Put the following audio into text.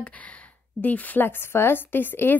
The Flex First. This is